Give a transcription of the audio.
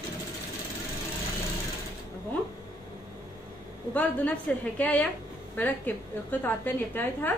اهو. وبرده نفس الحكاية بركب القطعة التانية بتاعتها.